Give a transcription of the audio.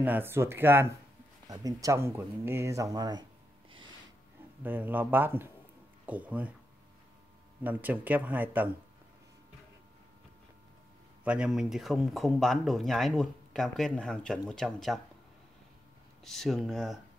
Là ruột gan ở bên trong của những cái dòng loa này. Đây là loa bass này, cổ này, nam châm kép 2 tầng. Và nhà mình thì không bán đồ nhái luôn, cam kết là hàng chuẩn 100%. Xương.